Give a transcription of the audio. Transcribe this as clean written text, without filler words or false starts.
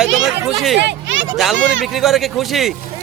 তোমরা কি খুশি? ঝালমুড়ি বিক্রি করে কি খুশি?